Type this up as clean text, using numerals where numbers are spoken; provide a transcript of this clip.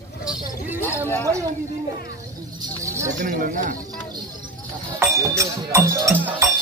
எத்தனை கிலோங்க?